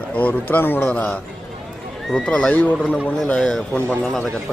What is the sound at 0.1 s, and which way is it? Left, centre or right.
Speech, left.